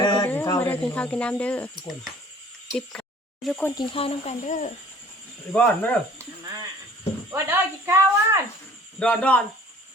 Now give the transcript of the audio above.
กินข้าว มาเด้อกินข้าวกินน้ำเด้อ ทุกคน ติบทุกคนกินข้าวนำกันเด้อ ไอ้บอนมาเด้อ มาว่าเด้อกินข้าวอ่ะ ดอนดอน